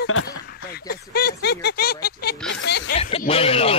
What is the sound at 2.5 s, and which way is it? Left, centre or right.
Music, left.